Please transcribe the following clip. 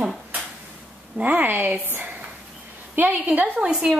Nice. Yeah, you can definitely see him.